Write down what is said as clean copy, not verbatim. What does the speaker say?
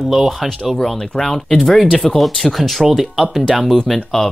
Low, hunched over on the ground. It's very difficult to control the up and down movement of